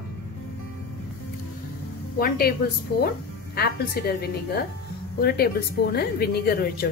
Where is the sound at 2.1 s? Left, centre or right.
Left.